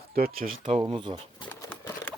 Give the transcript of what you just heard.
4 çeşit tavuğumuz var.